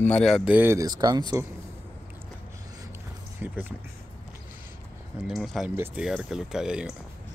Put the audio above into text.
Un área de descanso. Y pues venimos a investigar qué es lo que hay ahí.